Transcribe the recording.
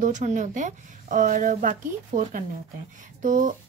दो छोड़ने होते हैं और बाकी 4 करने होते हैं। तो।